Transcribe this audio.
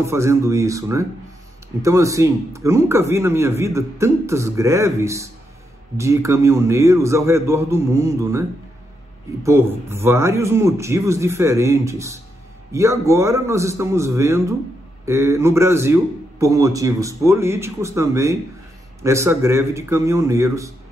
Fazendo isso, né? Então, assim, eu nunca vi na minha vida tantas greves de caminhoneiros ao redor do mundo, né? E por vários motivos diferentes. E agora nós estamos vendo no Brasil, por motivos políticos também, essa greve de caminhoneiros.